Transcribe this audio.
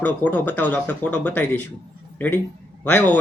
આપણો ફોટો બતાવજો, આપણે ફોટો બતાવી દઈશું. રેડી? વાવ્યો.